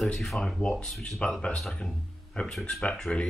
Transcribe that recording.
35 watts, which is about the best I can hope to expect really.